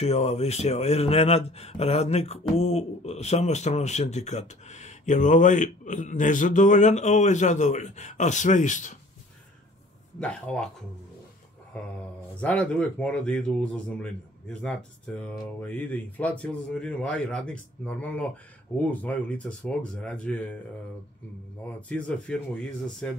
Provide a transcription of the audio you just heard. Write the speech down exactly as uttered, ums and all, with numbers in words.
Ova visio, jer Nenad radnik u samostalnom sindikatu. Jer ovaj nezadovoljan, a ovaj zadovoljan, a sve isto. Ne, ovako, a, zarade uvek mora da idu uzlaznom linijom. Jer znate, ste, ovaj, ide inflacija uzlaznom linijom, a i radnik normalno u znoju lica svog zarađuje a, novac i za firmu i za sebe.